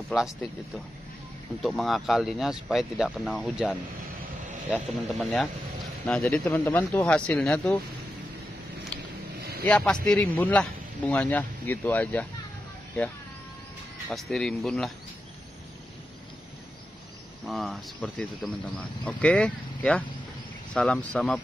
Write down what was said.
Plastik itu untuk mengakalinya supaya tidak kena hujan ya teman-teman ya. Nah, jadi teman-teman tuh hasilnya tuh ya pasti rimbun lah bunganya, gitu aja ya, pasti rimbun lah. Nah, seperti itu teman-teman. Oke ya, salam sama.